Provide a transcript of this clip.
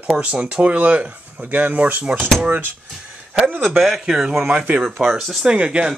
Porcelain toilet. Again, more storage. Heading to the back here is one of my favorite parts. This thing, again,